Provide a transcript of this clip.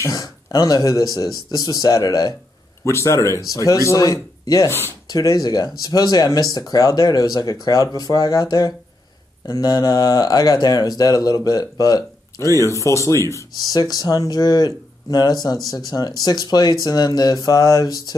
I don't know who this is. This was Saturday. Which Saturday? Supposedly, like recently? Yeah, 2 days ago. Supposedly I missed the crowd there. There was like a crowd before I got there. And then I got there and it was dead a little bit, but... Oh, yeah, full sleeve. 600... No, that's not 600. 6 plates and then the fives,